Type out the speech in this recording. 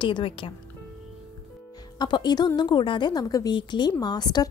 ചെയ്ത് വെക്കാം. അപ്പോൾ ഇതൊന്നും കൂടാതെ നമുക്ക് വീക്ക്ലി മാസ്റ്റർ